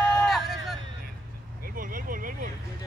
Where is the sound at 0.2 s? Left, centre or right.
Centre.